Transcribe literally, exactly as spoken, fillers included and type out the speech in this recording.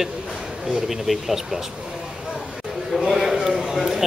It would have been a B plus plus.